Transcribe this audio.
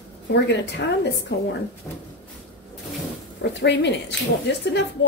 We're going to time this corn for 3 minutes. You want just enough